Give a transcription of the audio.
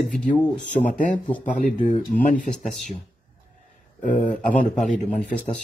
Vidéo ce matin pour parler de manifestation. Avant de parler de manifestation,